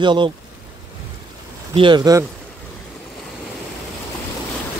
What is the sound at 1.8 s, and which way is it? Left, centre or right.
Speech, centre.